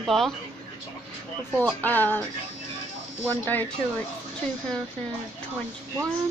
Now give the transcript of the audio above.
Before one day 2021.